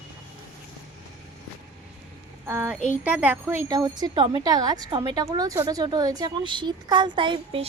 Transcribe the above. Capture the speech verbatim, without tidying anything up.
এইটা দেখো, এইটা হচ্ছে টমেটো গাছ। টমেটোগুলোও ছোট ছোট হয়েছে, এখন শীতকাল তাই বেশি।